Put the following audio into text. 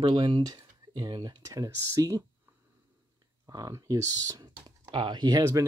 Cumberland in Tennessee. He has been